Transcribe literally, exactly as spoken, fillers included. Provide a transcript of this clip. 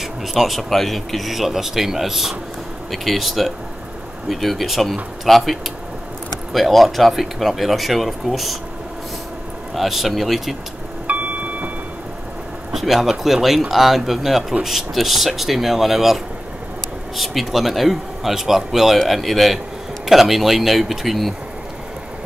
It's not surprising because usually at this time it is the case that we do get some traffic, quite a lot of traffic coming up to rush hour, of course, as simulated. So we have a clear line and we've now approached the sixty mile an hour speed limit now, as we're well out into the kind of main line now between